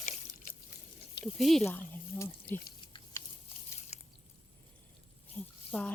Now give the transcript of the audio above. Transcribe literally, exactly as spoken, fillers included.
ดูพี่หลายเนาะพี่ ปลา